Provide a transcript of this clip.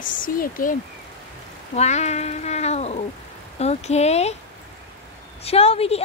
See again. Wow. Okay. Show video.